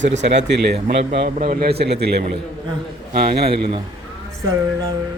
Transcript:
ഒരു സലാത്തില്ലേ? നമ്മളെ ഇവിടെ വെള്ളിയാഴ്ച ചെല്ലത്തില്ലേ നമ്മൾ? ആ, എങ്ങനെ ചെല്ലുന്ന?